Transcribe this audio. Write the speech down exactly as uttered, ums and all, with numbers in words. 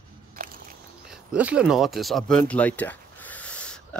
This Lenatus I burnt later.